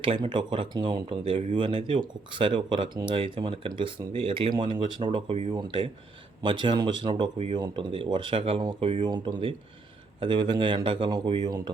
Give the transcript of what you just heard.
Climate ఒక రకంగా ఉంటుంది. వ్యూ అనేది ఒక్కొక్కసారి ఒక్కో రకంగా అయితే మనకు కనిపిస్తుంది. ఎర్లీ మార్నింగ్ వచ్చినప్పుడు ఒక వ్యూ ఉంటే, మధ్యాహ్నం వచ్చినప్పుడు ఒక వ్యూ ఉంటుంది, వర్షాకాలం ఒక వ్యూ ఉంటుంది, అదేవిధంగా ఎండాకాలం ఒక వ్యూ ఉంటుంది.